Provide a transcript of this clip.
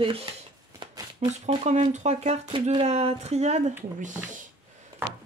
On se prend quand même trois cartes de la triade? Oui.